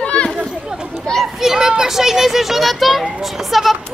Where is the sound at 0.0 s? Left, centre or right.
Left.